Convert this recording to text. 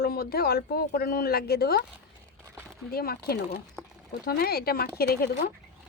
মধ্যে অল্প করে নুন লাগিয়ে দেবো, দিয়ে মাখিয়ে নেবো। প্রথমে এটা মাখিয়ে রেখে দেবো।